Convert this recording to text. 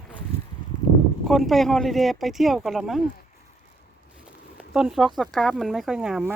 คนไป holiday ไปเที่ยวกันละมั้ง ต้น foxglove มันไม่ค่อยงามมาก